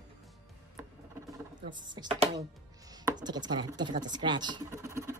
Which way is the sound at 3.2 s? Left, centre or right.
Centre.